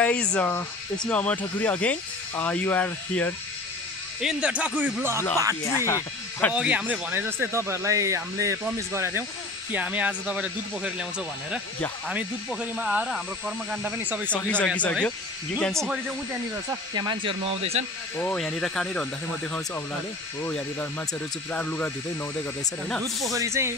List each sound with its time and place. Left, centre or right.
0.0 s speech: centre
5.7 s speech: centre
6.5 s speech: centre
16.9 s speech: centre
18.1 s speech: centre
20.4 s speech: centre
23.3 s speech: centre